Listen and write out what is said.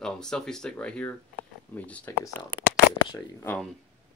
Selfie stick right here. Let me just take this out so I can show you.